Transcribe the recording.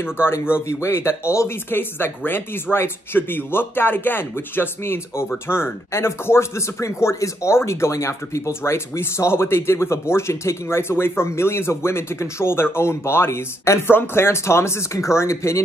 Regarding Roe v. Wade that all of these cases that grant these rights should be looked at again, which just means overturned. And of course, the Supreme Court is already going after people's rights. We saw what they did with abortion, taking rights away from millions of women to control their own bodies. And from Clarence Thomas's concurring opinion